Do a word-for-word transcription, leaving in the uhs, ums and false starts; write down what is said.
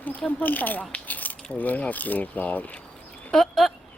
มันเข้มข้นไปเหรอ ผมไม่ชอบกินซอส เออเออ